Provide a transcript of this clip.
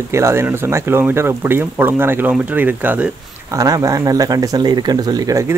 அது என்னென்னு சொன்னால் கிலோமீட்டர் எப்படியும் ஒழுங்கான கிலோமீட்டர் இருக்காது. ஆனால் வேன் நல்ல கண்டிஷனில் இருக்குன்னு சொல்லி கிடக்குது.